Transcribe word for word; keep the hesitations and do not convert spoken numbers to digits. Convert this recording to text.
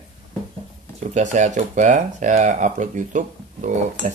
Sudah saya coba, saya upload YouTube untuk tes.